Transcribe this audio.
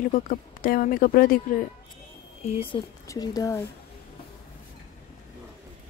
लोग का टाइम में कपड़ा दिख रहा है, ये सब चूड़ीदार।